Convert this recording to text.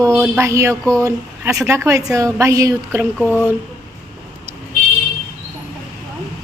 कोन, बाह्य कोन असं दाखवायचं. बाह्य व्युत्क्रम कोन.